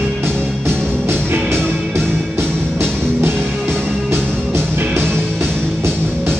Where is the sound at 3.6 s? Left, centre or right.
Centre.